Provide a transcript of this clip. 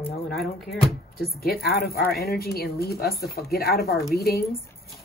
Know and I don't care. Just get out of our energy and leave us the fuck. Get out of our readings.